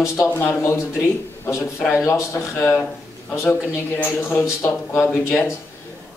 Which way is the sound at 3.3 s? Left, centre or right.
Left.